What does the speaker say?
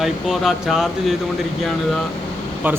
ഇപ്പോൾ അതാ ചാർജ് ചെയ്തുകൊണ്ടിരിക്കുകയാണ്. ഇതാ. പെർ.